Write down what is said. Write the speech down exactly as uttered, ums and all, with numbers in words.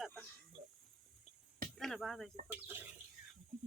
धना भाजायचे फक्त.